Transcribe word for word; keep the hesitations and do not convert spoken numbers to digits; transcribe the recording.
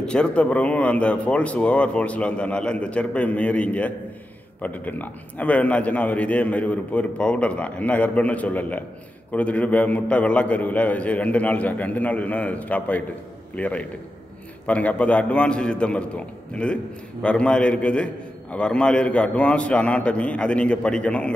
செருத்த பிறகும் அந்த folds over ஃபோல்ஸில் வந்ததுனால இந்த செருப்பை மீறி இங்கே பட்டுட்டுன்னா அப்போ என்னாச்சுன்னா அவர் இதே மாதிரி ஒரு ஒரு பவுடர் தான், என்ன ஹெர்பன்னு சொல்லலை, கொடுத்துட்டு முட்டை வெள்ளைக்கருவில் வச்சு ரெண்டு நாள் ரெண்டு நாள் ஸ்டாப் ஆகிட்டு கிளியர் ஆகிட்டு பாருங்கள். அப்போ அது அட்வான்ஸு சித்த மருத்துவம். என்னது வர்மாவில் இருக்குது, வர்மாவில் இருக்க அட்வான்ஸ்டு அனாட்டமி, அதை நீங்கள் படிக்கணும்.